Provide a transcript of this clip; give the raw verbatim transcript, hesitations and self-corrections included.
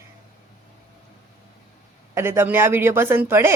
અને તમને આ વિડીયો પસંદ પડે.